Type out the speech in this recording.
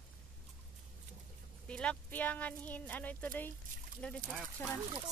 Tilapia ngan hin, ano ito, day? Doy,